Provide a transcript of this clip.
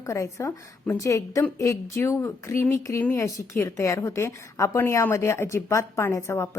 करायचं, म्हणजे एकदम एकजीव क्रीमी क्रीमी अशी खीर तयार होते. आपण यामध्ये अजिबात पाण्याचा वापर